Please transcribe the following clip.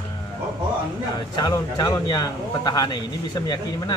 Calon-calon yang petahana ini bisa meyakini menang.